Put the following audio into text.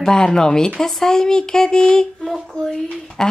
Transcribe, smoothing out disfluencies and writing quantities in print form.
برنامه تا سی می‌کردی؟ مکویی.